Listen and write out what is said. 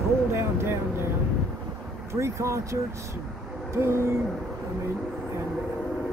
Whole downtown down. Free concerts, food, I mean, and.